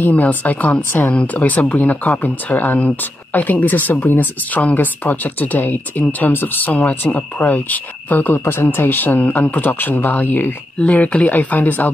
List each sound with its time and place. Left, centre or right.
0.3 s speech: left
7.0 s speech: left
10.8 s speech: left